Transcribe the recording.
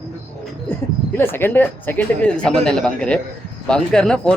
இல்லை, செகண்டுக்கு இது சம்மந்தம் இல்லை. பங்கர்னா 4.